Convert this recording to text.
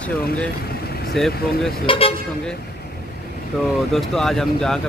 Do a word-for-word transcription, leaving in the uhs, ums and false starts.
अच्छे होंगे, सेफ होंगे, सुरक्षित होंगे। तो दोस्तों आज हम जहाँ का।